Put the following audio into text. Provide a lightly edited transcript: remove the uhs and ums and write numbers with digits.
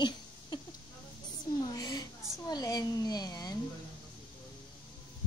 Small. Small N niya yan.